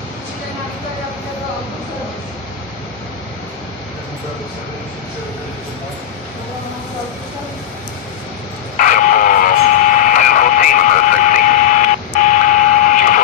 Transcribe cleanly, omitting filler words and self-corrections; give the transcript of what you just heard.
Singapore 214, request taxi.